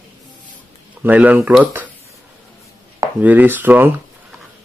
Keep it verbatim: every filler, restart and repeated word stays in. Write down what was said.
Nylon cloth, very strong.